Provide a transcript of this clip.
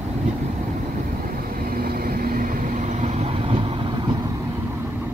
(no speech)